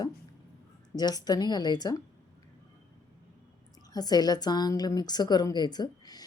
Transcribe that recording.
जास्त नाही घालायचा. असं याला चांगलं मिक्स करून घ्यायचं.